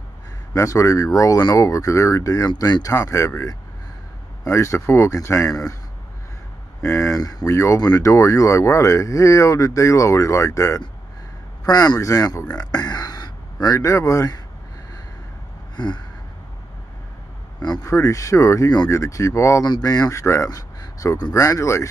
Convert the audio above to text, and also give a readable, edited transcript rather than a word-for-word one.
That's where they be rolling over, because every damn thing top heavy. I used to pull containers. And when you open the door, you're like, why the hell did they load it like that? Prime example, guy. Right there, buddy. I'm pretty sure he gonna get to keep all them damn straps. So congratulations.